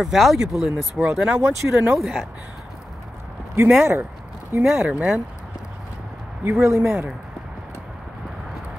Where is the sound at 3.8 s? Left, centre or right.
Right.